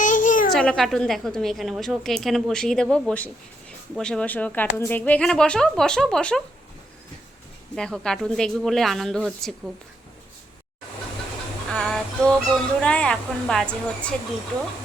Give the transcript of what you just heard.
চলো কার্টুন দেখো, তুমি এখানে বসো, ওকে এখানে বসিয়ে দেবো, বসে বসে বসে ও কার্টুন দেখবে। এখানে বসো বসো বসো, দেখো কার্টুন দেখবে বলে আনন্দ হচ্ছে খুব। তো বন্ধুরা এখন বাজে হচ্ছে 2টো।